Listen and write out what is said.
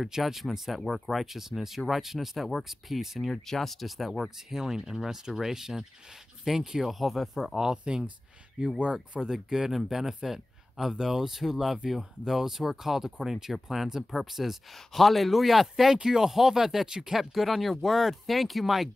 Your judgments that work righteousness, your righteousness that works peace, and your justice that works healing and restoration. Thank you, Jehovah, for all things. You work for the good and benefit of those who love you, those who are called according to your plans and purposes. Hallelujah. Thank you, Jehovah, that you kept good on your word. Thank you, my